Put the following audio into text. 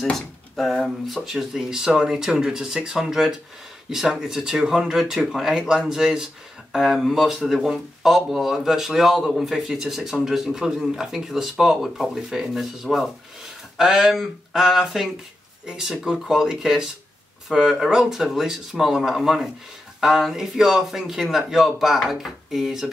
Such as the Sony 200 to 600, your 70 to 200, 2.8 lenses, most of the virtually all the 150 to 600s, including I think the Sport would probably fit in this as well. And I think it's a good quality case for a relatively small amount of money. And if you're thinking that your bag is a